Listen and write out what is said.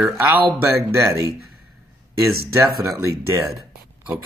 Al-Baghdadi is definitely dead.